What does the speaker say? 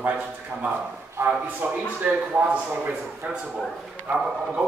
Invite you to come up. So each day of Kwanzaa celebrates a principle. I'm going to go